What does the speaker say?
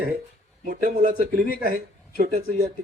आहे. मोठ्या मुलाचं क्लिनिक आहे, छोट्याचं या.